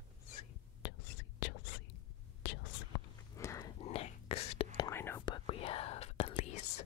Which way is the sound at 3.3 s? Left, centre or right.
Centre.